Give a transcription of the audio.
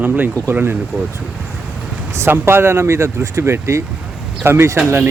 ఇంకొకరిని ఎన్నుకోవచ్చు. సంపాదన మీద దృష్టి పెట్టి కమిషన్లని.